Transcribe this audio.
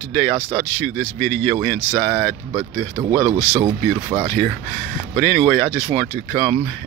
Today I started to shoot this video inside, but the weather was so beautiful out here. But anyway, I just wanted to come.